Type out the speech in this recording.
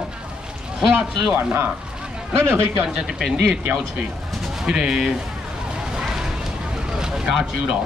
花枝丸哈，咱的花卷就是变你的雕喙，彼个加州龙。